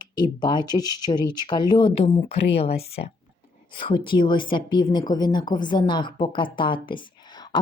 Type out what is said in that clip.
І бачить, що річка льодом укрилася. Схотілося півникові на ковзанах покататись.